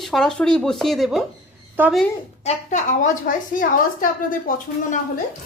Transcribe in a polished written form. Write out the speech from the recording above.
সরাসরি বসিয়ে দেব। তবে একটা আওয়াজ হয়, সেই আওয়াজটা আপনাদের পছন্দ না হলে।